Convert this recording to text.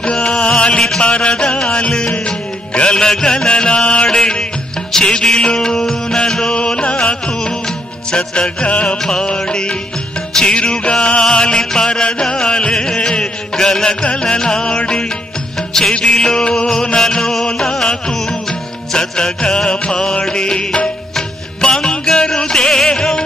గాలి పరదాలే గలగలలాడే చెవిలోన లోలాకు జతగా పాడే చిరుగాలి పరదాలే గలగలలాడే చెవిలోన లోలాకు జతగా పాడే బంగారు దేహం.